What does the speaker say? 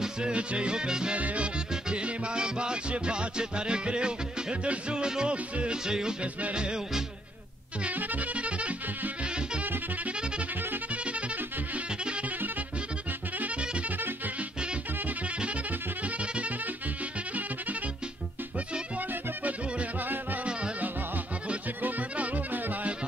Ce iubesc mereu, inima îmi bate, bate tare greu, în târziu în nopți ce iubesc mereu. Pe sub poale de pădure, la la la la la, a fugit cu mândra lume, la la.